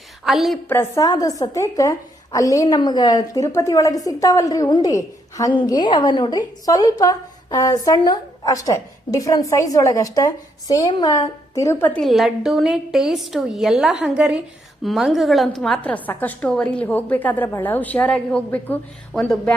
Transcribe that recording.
ಅಲ್ಲಿ ಪ್ರಸಾದ ಸತೇಕ ಅಲ್ಲಿ ನಮ್ಗೆ ತಿರುಪತಿ ಒಳಗೆ ಸಿಗ್ತಾವಲ್ರಿ ಉಂಡಿ, ಹಂಗೆ ಅವ ನೋಡ್ರಿ. ಸ್ವಲ್ಪ ಸಣ್ಣ ಅಷ್ಟೇ, ಡಿಫ್ರೆಂಟ್ ಸೈಜ್ ಒಳಗೆ ಅಷ್ಟೇ. ಸೇಮ್ ತಿರುಪತಿ ಲಡ್ಡುನೇ ಟೇಸ್ಟು ಎಲ್ಲ ಹಂಗರಿ. ಮಂಗಗಳಂತೂ ಮಾತ್ರ ಸಾಕಷ್ಟು ಅವರಿ. ಇಲ್ಲಿ ಹೋಗ್ಬೇಕಾದ್ರೆ ಬಹಳ ಹುಷಾರಾಗಿ ಹೋಗ್ಬೇಕು. ಒಂದು.